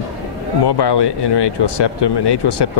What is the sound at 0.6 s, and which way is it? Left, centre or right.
Speech, left.